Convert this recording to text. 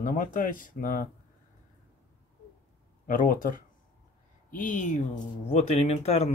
Намотать на ротор. И вот элементарно.